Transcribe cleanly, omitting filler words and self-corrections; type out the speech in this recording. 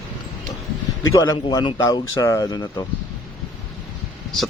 Hindi ko alam kung anong tawag sa ano na to. Sa